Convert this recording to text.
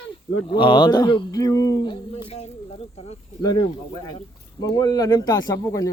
Lagwa, lanem ta sabu kanyo.